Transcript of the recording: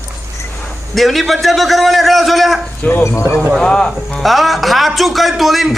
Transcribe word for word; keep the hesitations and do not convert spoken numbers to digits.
દેવની પંચાયતો કરવા નીકળ્યા છો લ્યા? હા, હાચું કઈ તોલીને.